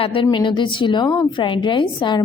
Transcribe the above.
রাতের মেনুতে ছিল ফ্রাইড রাইস আর।